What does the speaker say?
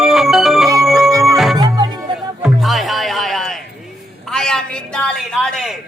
Hi hi hi hi. I am Italy நாடு.